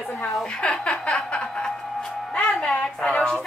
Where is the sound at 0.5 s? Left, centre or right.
Centre.